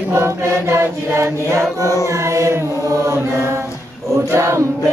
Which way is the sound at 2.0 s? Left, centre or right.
Right.